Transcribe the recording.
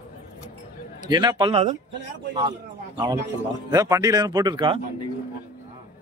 என்ன பல்லுனா அது? 4 பல்லா. ஏதாவது பண்டிகையில் எதுவும் போட்டுருக்கா?